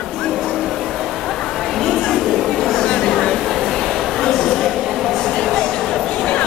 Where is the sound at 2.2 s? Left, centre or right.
Centre.